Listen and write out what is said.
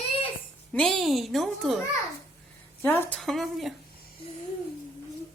Ne? Ne oldu? Ya tamam ya.